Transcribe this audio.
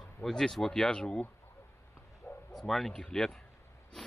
Вот здесь вот я живу с маленьких лет.